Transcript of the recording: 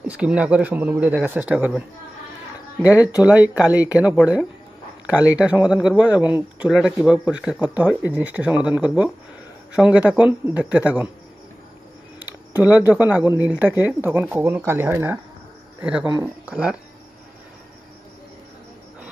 Skip না করে সম্পূর্ণ ভিডিও দেখার চেষ্টা করবেন। গ্যাসের চুলায় কালি কেন পড়ে, কালিটা সমাধান করব এবং চুলাটা কীভাবে পরিষ্কার করতে হয় এই জিনিসটা সমাধান করব। সঙ্গে থাকুন, দেখতে থাকুন। চুলার যখন আগুন নীল থাকে তখন কখনো কালি হয় না, এরকম কালার।